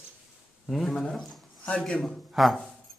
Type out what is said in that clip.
Hvem er du? RK-માં. હા.